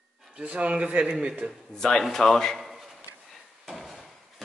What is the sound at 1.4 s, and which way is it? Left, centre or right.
Speech, right.